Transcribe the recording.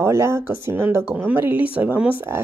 Hola, cocinando con Amarilis. Hoy vamos a